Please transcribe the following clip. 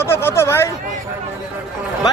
কত কত ভাই?